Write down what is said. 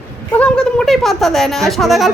বলে আমাকে তো মোটেই পাত্তা দেয় না। আর সাদা।